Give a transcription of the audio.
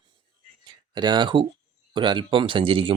രാഹു ഒരല്പം സഞ്ചരിക്കും.